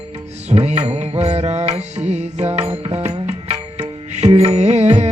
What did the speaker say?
स्वयंवराशी जाता शिळे.